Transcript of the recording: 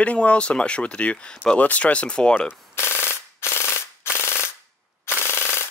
Hitting well, so I'm not sure what to do, but let's try some Fuwatto.